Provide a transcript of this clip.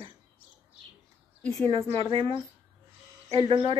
Y si nos mordemos, el dolor.